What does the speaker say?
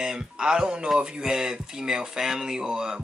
And I don't know if you have female family or